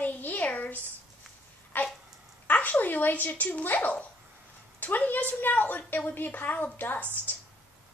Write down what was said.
Years. Actually, you aged it too little. 20 years from now, it would be a pile of dust.